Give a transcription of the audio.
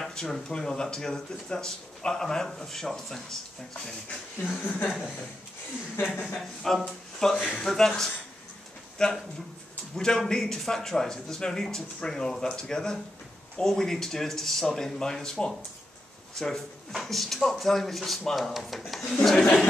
Factor and pulling all that together, I'm out of shot. Thanks, Jenny. But we don't need to factorise it. There's no need to bring all of that together. All we need to do is to sub in -1. So if stop telling me to smile, Alfie. So if